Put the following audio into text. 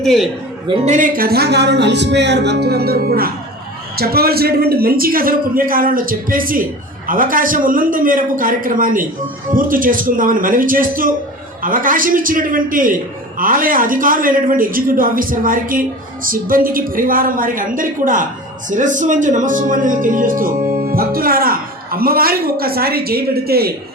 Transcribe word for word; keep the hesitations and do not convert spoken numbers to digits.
వెంటనే కథాకారులు అలసిపోయారు భక్తులందరూ కూడా. చెప్పవలసినటువంటి మంచి కథలు పుణ్యకాలంలో చెప్పేసి అవకాశం ఉన్నంత మేరకు కార్యక్రమాన్ని పూర్తి చేసుకుందామని మనవి చేస్తూ, అవకాశం ఇచ్చినటువంటి ఆలయ అధికారులైనటువంటి ఎగ్జిక్యూటివ్ ఆఫీసర్ వారికి, సిబ్బందికి, పరివారం వారికి అందరికీ కూడా శిరస్సు వంచి నమస్సుమాంజలి తెలియజేస్తూ, భక్తులారా, అమ్మవారికి ఒక్కసారి జై పెడితే.